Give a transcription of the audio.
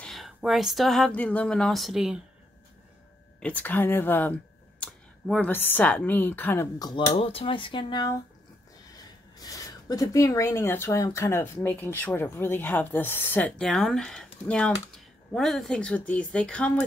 Where I still have the luminosity, it's kind of a more of a satiny kind of glow to my skin now. With it being raining, that's why I'm kind of making sure to really have this set down. Now, one of the things with these, they come with